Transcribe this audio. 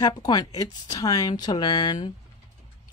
Capricorn, it's time to learn.